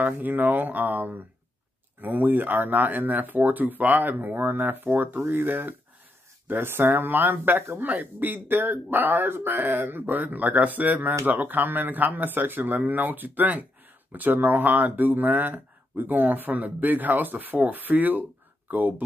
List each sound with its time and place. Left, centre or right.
0.0 s speech: right